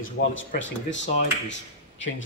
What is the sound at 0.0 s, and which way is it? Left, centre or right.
Speech, left.